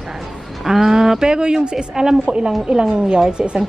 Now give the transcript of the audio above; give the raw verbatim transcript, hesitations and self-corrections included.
Ah, pero yung sa is- alam mo ko ilang ilang yard sa isang